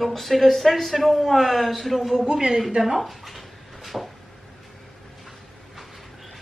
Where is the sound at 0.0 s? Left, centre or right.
Centre.